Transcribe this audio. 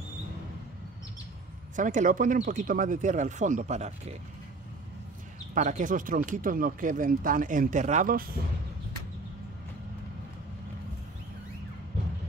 ¿Saben que le voy a poner un poquito más de tierra al fondo para que esos tronquitos no queden tan enterrados?